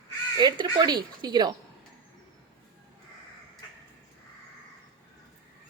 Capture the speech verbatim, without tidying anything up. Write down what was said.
எடுத்துட்டு போடி சீக்கிரம்.